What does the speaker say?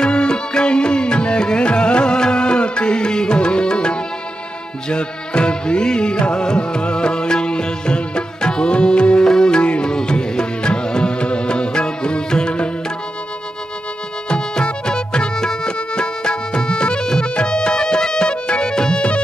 कहीं लहराती हो, जब कभी आई नजर कोई मुझे राह गुजर।